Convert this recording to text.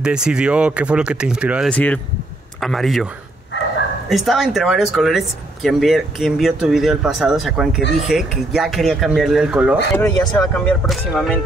Decidió, qué fue lo que te inspiró a decir amarillo? Estaba entre varios colores. Quien vio tu video el pasado, se acuerdan que dije que ya quería cambiarle el color. Negro ya se va a cambiar próximamente.